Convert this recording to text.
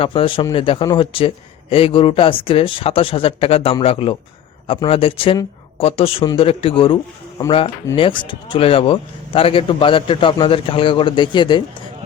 আপনাদের সামনে দেখানো হচ্ছে। এই গরুটা আজকে 27,000 টাকা দাম রাখলো। আপনারা দেখছেন কত সুন্দর একটি গরু। আমরা নেক্সট চলে যাব, তার আগে একটু বাজারটা একটু আপনাদেরকে হালকা করে দেখিয়ে দেই।